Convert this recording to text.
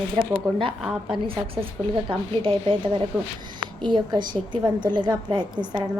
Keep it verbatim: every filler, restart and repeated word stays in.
నిద్రపోకుండా ఆ పని సక్సెస్ఫుల్గా కంప్లీట్ అయిపోయేంత వరకు ఈ యొక్క శక్తివంతులుగా ప్రయత్నిస్తారనమాట.